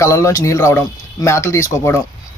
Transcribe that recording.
కళ్ళల్లోంచి నీళ్ళు రావడం, మేతలు తీసుకోపోవడం.